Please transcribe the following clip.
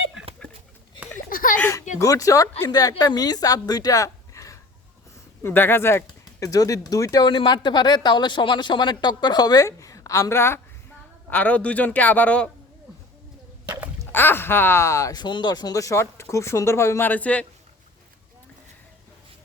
Good shot, কিন্তু একটা miss আর দুইটা। দেখা যাক, যদি দুইটা উনি মারতে পারে তাহলে সমান সমানের টক্কর হবে। আমরা আরো দুজনকে আবারও, আহা, সুন্দর সুন্দর শট, খুব সুন্দরভাবে মারেছে।